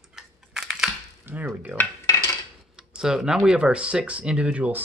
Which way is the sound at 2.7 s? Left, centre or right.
Centre.